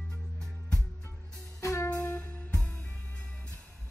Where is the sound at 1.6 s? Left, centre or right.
Left.